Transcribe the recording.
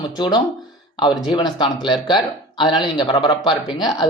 முச்சூடும். அவர் ஜீவனஸ்தானத்தில் இருக்கார். அதனால நீங்கள் பரபரப்பாக இருப்பீங்க. அது.